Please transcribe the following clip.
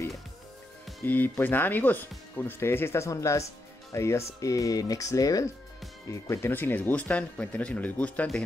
Bien. Y pues nada, amigos, con ustedes estas son las Adidas Next Level. Cuéntenos si les gustan, cuéntenos si no les gustan, dejen